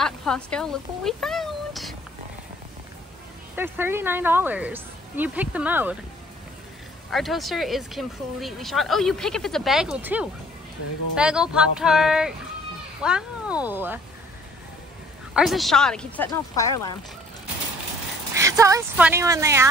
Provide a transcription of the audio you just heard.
At Costco, look what we found. They're $39. You pick the mode. Our toaster is completely shot. Oh, you pick if it's a bagel too. Bagel, Pop-Tart. Wow. Ours is shot. It keeps setting off fire alarm. It's always funny when they